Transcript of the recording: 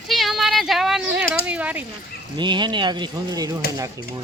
અમારે જવાનું છે રવિવારીમાં. મી હે ને આગળ સુંદડી રૂહે નાખી.